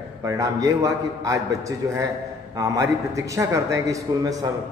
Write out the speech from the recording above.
परिणाम ये हुआ कि आज बच्चे जो है हमारी प्रतीक्षा करते हैं कि स्कूल में सर।